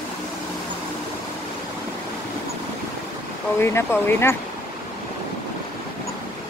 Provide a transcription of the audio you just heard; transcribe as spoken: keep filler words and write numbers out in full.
Pauwi na, pauwi na.